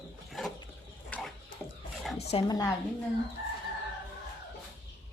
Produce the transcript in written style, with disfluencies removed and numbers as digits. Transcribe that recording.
ใส่มะนาวนิดนึง